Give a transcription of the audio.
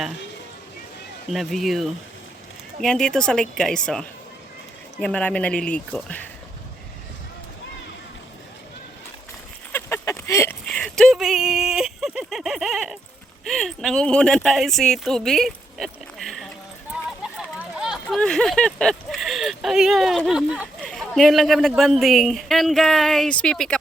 Na view. Yan dito sa lake, guys, oh. Yan, marami naliligo. Tubi! Nangunguna na si Tubi. Ayan. Ngayon lang kami nagbanding. Ayan guys, pipick up.